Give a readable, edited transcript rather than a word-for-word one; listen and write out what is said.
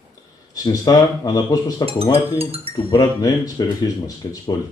Συνιστά αναπόσπαστα κομμάτι του brand name της περιοχής μας και της πόλης.